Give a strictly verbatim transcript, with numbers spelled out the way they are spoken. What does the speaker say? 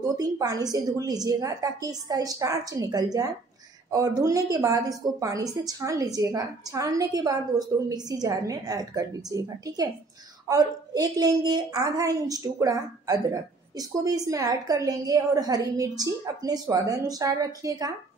दो तीन पानी से धुल लीजिएगा ताकि इसका स्टार्च निकल जाए। और धुलने के बाद इसको पानी से छान लीजिएगा। छानने के बाद दोस्तों मिक्सी जार में ऐड कर लीजिएगा, ठीक है। और एक लेंगे आधा इंच टुकड़ा अदरक, इसको भी इसमें ऐड कर लेंगे। और हरी मिर्ची अपने स्वाद अनुसार रखिएगा।